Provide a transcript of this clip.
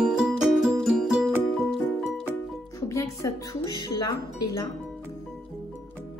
Faut bien que ça touche là et là.